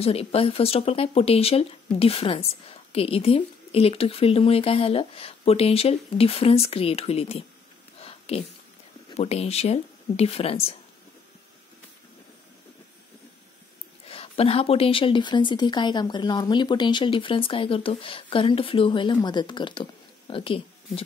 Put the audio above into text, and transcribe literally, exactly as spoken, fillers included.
Sorry, first of all काय? Potential difference. Okay, इथे electric फील्डमुळे काय झालं? Potential difference create होईल इथे. Okay, potential difference. पण हा पोटेन्शियल डिफरन्स इथे काय काम करेल? Normally potential difference काय करतो? करंट फ्लो व्हायला मदत करतो. ओके, म्हणजे.